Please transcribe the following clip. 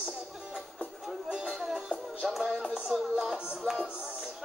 Jamais ne se lasse, lasse.